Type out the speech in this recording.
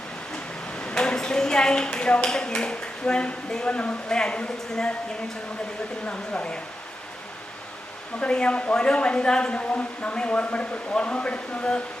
ഒരു സ്ത്രീയായി ഈ ലോകത്ത് ജീവിക്കുവാൻ ദൈവം നമ്മളെ അനുവദിച്ചതിന് ഈ നിമിഷം നമുക്ക് ദൈവത്തിന് നന്ദി പറയാം. നമുക്കറിയാം, ഓരോ വനിതാ ദിനവും നമ്മെ ഓർമ്മപ്പെടുത്തുന്നത്.